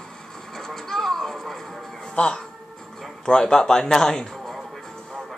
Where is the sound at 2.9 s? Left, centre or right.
Centre.